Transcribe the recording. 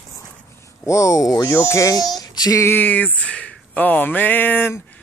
Whoa, are you okay? Cheese. Oh, man.